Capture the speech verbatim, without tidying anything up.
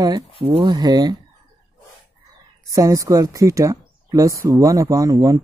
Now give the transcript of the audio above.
है वो है sine square theta plus one upon one.